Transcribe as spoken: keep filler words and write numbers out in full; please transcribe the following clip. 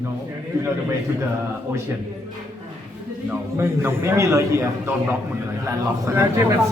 No, you know the way to the ocean? No. ไม่ No, ไม่มีเลยเฮียโดนบล็อกหมดเลย landlock. แล้วที่มัน